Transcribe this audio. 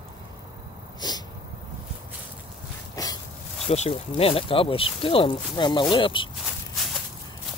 Let's go see what, man, that cobweb's still in around my lips.